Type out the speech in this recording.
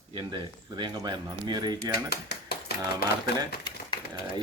എന്റെ ഹൃദയംഗമായ നന്ദി അറിയിക്കുകയാണ്. മാഡത്തിന്.